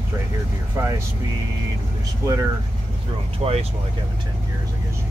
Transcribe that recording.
It's right here, be your 5-speed with your splitter. Through them twice, well, like having 10 gears, I guess you